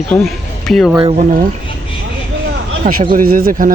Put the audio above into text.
আলাইকুম প্রিয় ভাই বোনেরা, আশা করি যে যেখানে।